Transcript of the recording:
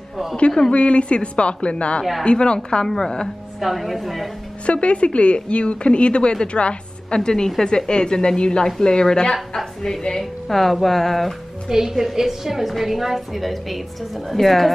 You can really see the sparkle in that, even on camera. Stunning, isn't it? So basically, you can either wear the dress underneath as it is, and then you like layer it up. Yeah, absolutely. Oh, wow. Yeah, you could. It shimmers really nicely, those beads, doesn't it? Yeah.